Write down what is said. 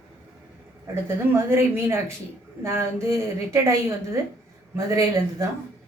அடுத்தது மதுரை மீனாட்சி. நான் வந்து ரிட்டையர்ட் ஆகி வந்தது மதுரையிலேருந்து தான்.